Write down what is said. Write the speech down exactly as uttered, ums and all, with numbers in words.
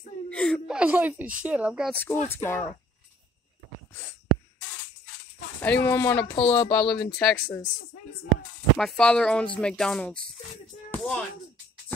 My life is shit. I've got school tomorrow. Anyone want to pull up? I live in Texas. My father owns McDonald's. One.